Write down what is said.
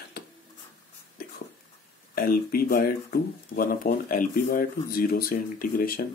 तो देखो LP by 2 1 upon LP by 2 0 से इंटीग्रेशन।